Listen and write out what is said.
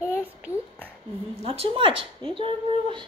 Is peak? Not too much.